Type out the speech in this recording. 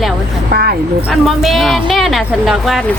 แล้วว่าซั่น ป้ายรถ มันบ่แม่นแน่น่ะซั่นดอกว่านี่